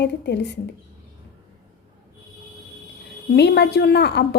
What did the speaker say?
తెలిసింది. మీ మధ్య ఉన్న ఆ